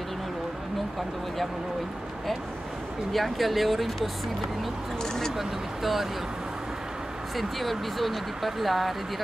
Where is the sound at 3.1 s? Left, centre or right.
Centre.